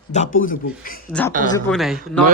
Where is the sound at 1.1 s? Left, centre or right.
Centre.